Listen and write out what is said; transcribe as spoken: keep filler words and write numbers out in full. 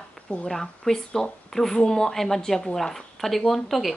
pura, questo profumo è magia pura. Fate conto che